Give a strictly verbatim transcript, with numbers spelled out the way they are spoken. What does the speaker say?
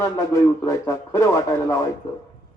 गळी उतरायचा, खरं वाटायला लावायचं.